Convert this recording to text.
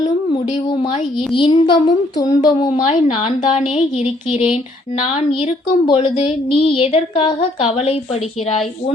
முடிவுமாய் இன்பமும் துன்பமுமாய் நான் தானே இருக்கிறேன். நான் இருக்கும் பொழுது நீ எதற்காக கவலைப்படுகிறாய்?